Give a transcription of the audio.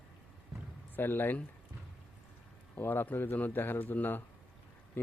চার লাইন। আবার আপনাদের জন্য দেখানোর জন্য।